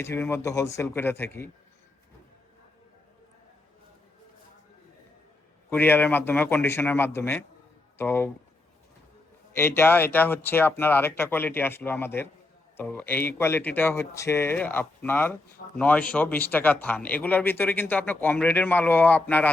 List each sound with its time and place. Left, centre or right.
0.0 s speech: centre
5.7 s speech: centre
9.6 s speech: centre